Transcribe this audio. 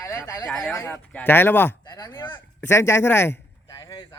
จ่ายแล้วครับ จ่ายแล้วบ่ จ่ายทางนี้ แซมจ่ายเท่าไหร่ จ่ายให้